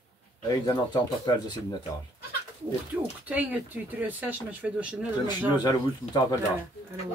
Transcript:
Ainda não estão papéis assim de Natal. O que tem, tu trouxeste, mas foi dos chineses. Os chineses era o último que estava lá.